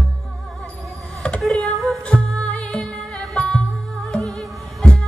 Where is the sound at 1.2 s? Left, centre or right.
Centre.